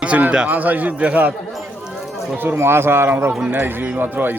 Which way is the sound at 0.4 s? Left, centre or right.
Right.